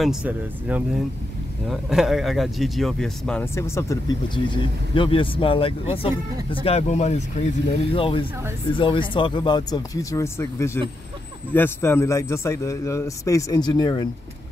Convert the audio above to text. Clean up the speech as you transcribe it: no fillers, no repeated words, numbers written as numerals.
Trendsetters, you know what I mean? You know, I got Gigi over here smiling. Say what's up to the people, Gigi. You over here smiling like, what's up? This guy Bomani is crazy, man. He's always talking about some futuristic vision. Yes, family, like just like the space engineering.